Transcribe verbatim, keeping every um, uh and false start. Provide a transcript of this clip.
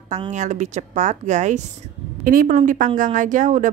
Matangnya lebih cepat guys. Ini belum dipanggang aja udah.